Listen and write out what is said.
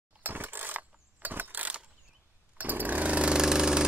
(no speech)